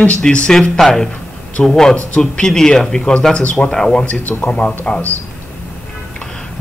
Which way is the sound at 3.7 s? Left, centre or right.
Centre.